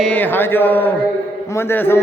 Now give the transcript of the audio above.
हाजो मंदिर।